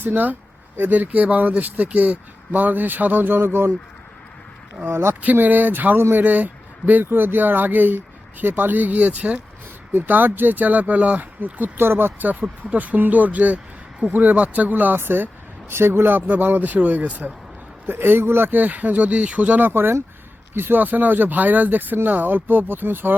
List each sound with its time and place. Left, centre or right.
0.0 s speech: right
4.9 s speech: right
5.2 s speech: right
6.0 s speech: right
6.2 s speech: right
7.0 s speech: right
11.8 s speech: right
12.3 s speech: right
17.8 s speech: right